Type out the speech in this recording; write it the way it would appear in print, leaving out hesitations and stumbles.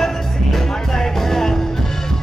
It seems like.